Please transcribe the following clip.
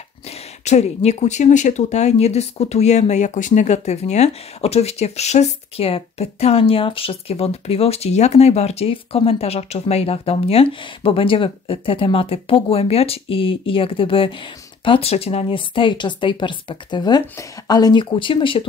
Czyli nie kłócimy się tutaj, nie dyskutujemy jakoś negatywnie. Oczywiście wszystkie pytania, wszystkie wątpliwości jak najbardziej w komentarzach czy w mailach do mnie, bo będziemy te tematy pogłębiać i jak gdyby patrzeć na nie z tej czy z tej perspektywy, ale nie kłócimy się.